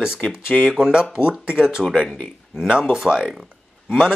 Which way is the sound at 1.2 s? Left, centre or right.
Centre.